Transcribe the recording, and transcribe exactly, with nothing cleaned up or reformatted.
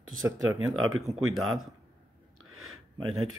Tudo sete travinhas, abre com cuidado. Mas a gente